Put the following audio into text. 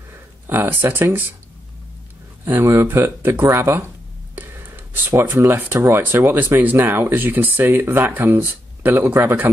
Settings, and we will put the grabber, swipe from left to right. So what this means now is you can see that comes, the little grabber comes.